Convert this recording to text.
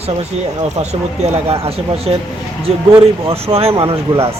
পাশাপাশি পার্শ্ববর্তী এলাকা আশেপাশের যে গরিব অসহায় মানুষগুলো আছে।